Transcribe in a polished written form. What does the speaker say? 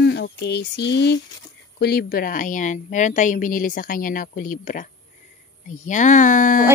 Okay, si Kulibra. Ayan. Meron tayong binili sa kanya na Kulibra. Ayan.